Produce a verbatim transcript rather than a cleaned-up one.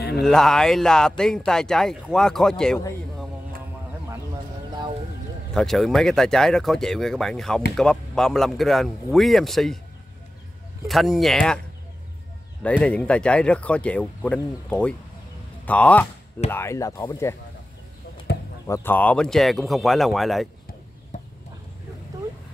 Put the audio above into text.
Lại là tiếng tay trái quá khó chịu. Thật sự mấy cái tay trái rất khó chịu nha các bạn. Hồng cơ bắp ba mươi lăm ki lô gam, quý em xê, thanh nhẹ. Đấy là những tay trái rất khó chịu của đánh phổi. Thỏ lại là thỏ Bến Tre. Và thỏ Bến Tre cũng không phải là ngoại lệ.